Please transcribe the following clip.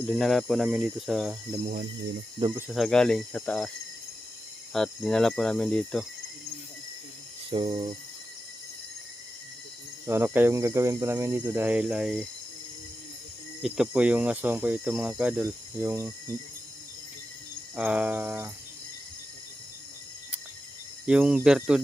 Dinala po namin dito sa damuhan, yun, oh. Doon po sa galing sa taas. At dinala po namin dito. So ano kayong gagawin po namin dito dahil ay ito po yung aswang po ito, mga kadol, yung bertud.